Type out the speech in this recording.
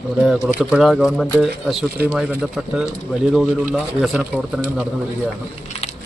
നമ്മുടെ കുളത്തൂപ്പുഴ ഗവൺമെൻറ് ആശുപത്രിയുമായി ബന്ധപ്പെട്ട് വലിയ തോതിലുള്ള വികസന പ്രവർത്തനങ്ങൾ നടന്നു വരികയാണ്.